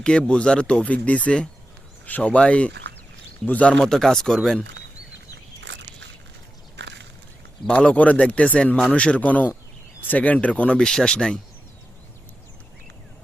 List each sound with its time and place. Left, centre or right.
0.0 s speech: centre
3.8 s speech: centre
7.7 s speech: centre